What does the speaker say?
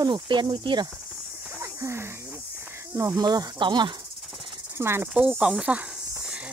នោះពៀនមួយទៀតនោះមើលកង់ស្មានពូកង់សោះ។